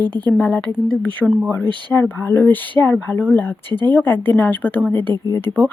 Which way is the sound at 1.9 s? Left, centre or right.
Centre.